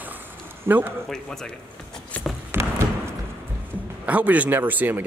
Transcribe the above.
Nope. Wait, 1 second. I hope we just never see him again.